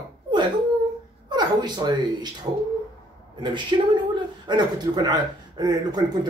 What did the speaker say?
وهذو راحوا يشطحوا. أنا ماشي أنا وين ولا أنا كنت لو كان كنت.